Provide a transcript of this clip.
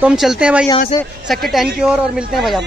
तो हम चलते हैं भाई यहाँ से सेक्टर 10 की ओर और मिलते हैं भाई आपको।